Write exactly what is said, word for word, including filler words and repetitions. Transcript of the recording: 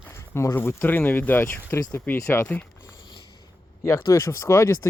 Може бути три на віддачу, триста п'ятдесят. Як той, що в складі стоїть.